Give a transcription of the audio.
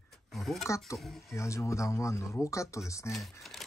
ローカット、エアジョーダン1のローカットですね。